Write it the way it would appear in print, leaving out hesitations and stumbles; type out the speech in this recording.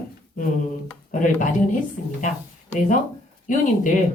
거를 마련했습니다. 그래서 위원님들.